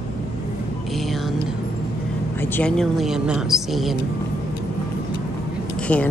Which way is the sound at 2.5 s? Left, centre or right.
Centre.